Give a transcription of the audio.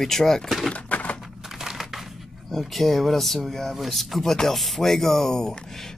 Truck. Okay, what else have we got? Escupa del Fuego.